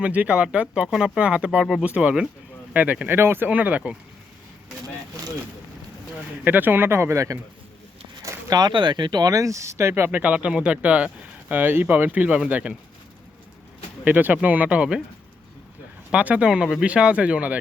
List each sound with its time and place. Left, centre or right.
0.0 s speech: centre
3.2 s speech: right
3.5 s speech: centre
6.4 s speech: right
8.2 s a sound: right
8.7 s speech: right; by 12.7 s centre
14.0 s speech: centre
16.1 s speech: centre